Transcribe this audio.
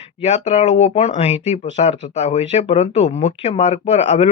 યાત્રાળુઓ પણ અહીંથી પસાર થતા હોય છે, પરંતુ મુખ્ય માર્ગ પર આવેલો.